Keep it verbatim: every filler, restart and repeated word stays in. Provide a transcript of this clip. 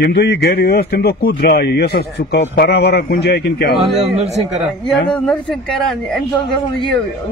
ییٚمہِ دۄہ یہِ گرِ ٲس تَمہِ دۄہ کوٚت درٛاے یہِ؟ یہِ ٲسا پران وران کُنہِ جایہِ کِنہٕ کیٛاہ؟ اہن حظ، نٔرسِنٛگ کران۔ یہِ حظ ٲس نٔرسِنٛگ کران۔ أمِس اوس گژھُن یہِ۔